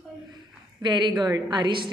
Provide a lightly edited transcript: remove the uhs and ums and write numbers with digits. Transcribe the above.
Very good. Arish.